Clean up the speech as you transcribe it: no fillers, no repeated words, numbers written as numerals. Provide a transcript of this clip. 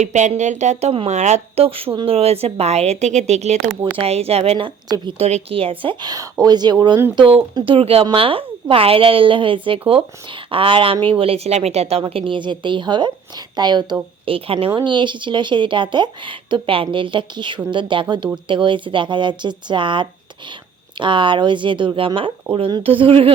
ওই প্যান্ডেলটা তো মারাত্মক সুন্দর হয়েছে, বাইরে থেকে দেখলে তো বোঝাই যাবে না যে ভিতরে কি আছে। ওই যে উড়ন্ত দুর্গা মা ভাইরাল হয়েছে খুব। আর আমি বলেছিলাম এটা তো আমাকে নিয়ে যেতেই হবে, তাই ও তো এখানেও নিয়ে এসেছিলো সেটাতে। তো প্যান্ডেলটা কি সুন্দর দেখো, দূর থেকে হয়েছে দেখা যাচ্ছে চাঁদ আর ওই যে দুর্গা মা, উড়ন্ত দুর্গা।